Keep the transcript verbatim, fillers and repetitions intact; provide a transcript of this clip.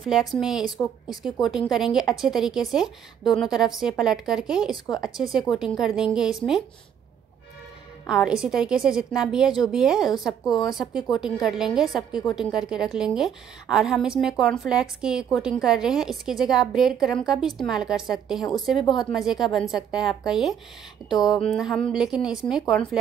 में इसको इसकी कोटिंग करेंगे अच्छे तरीके से, दोनों तरफ से पलट करके इसको अच्छे से कोटिंग कर देंगे इसमें। और इसी तरीके से जितना भी है जो भी है सबको सबकी कोटिंग कर लेंगे, सबकी कोटिंग करके रख लेंगे। और हम इसमें कॉर्नफ्लेक्स की कोटिंग कर रहे हैं, इसकी जगह आप ब्रेड क्रम का भी इस्तेमाल कर सकते हैं, उससे भी बहुत मज़े का बन सकता है आपका ये। तो हम लेकिन इसमें कॉर्नफ्लेक्स।